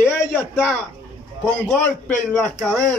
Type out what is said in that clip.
Ella está con golpe en la cabeza.